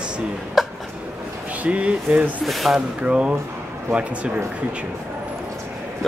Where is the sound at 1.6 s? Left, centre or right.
Right.